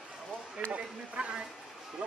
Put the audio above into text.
ពេលមានប្រាក់ហើយ។